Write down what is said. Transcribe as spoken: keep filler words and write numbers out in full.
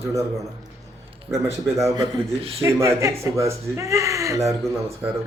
ഇറങ്ങുവാണ്. ബ്രഹ്മർഷി പിതാവ് പത്രിജി, സീമാജി, സുഭാഷ് ജി, എല്ലാവർക്കും നമസ്കാരം.